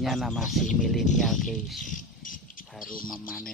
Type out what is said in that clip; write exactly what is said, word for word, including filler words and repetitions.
Masih milenial guys, baru memanen.